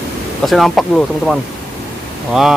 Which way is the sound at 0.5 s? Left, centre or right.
Centre.